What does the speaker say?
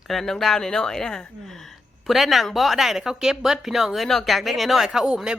ขนาดน้องดาวน้อยๆนะฮะ ผู้ได้นั่งเบาะได้นะเขาเก็บเบิดพี่น้องเอ้ยนอกจากเด็กน้อยๆเขาอุ้มใน